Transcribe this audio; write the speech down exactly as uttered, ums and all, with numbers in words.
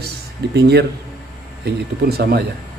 Di pinggir, itu pun sama ya.